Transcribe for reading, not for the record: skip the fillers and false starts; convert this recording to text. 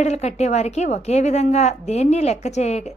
కట్టేవారికి ఒకే విధంగా దేన్ని లెక్క.